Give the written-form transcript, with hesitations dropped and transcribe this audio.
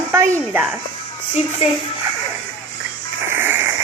빵입니다. 10cm.